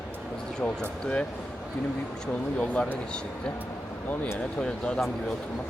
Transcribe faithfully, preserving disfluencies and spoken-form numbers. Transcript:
Hızlıca olacaktı ve günün büyük bir çoğunluğu yollarda geçecekti. Onun yerine Toledo'da adam gibi oturmak.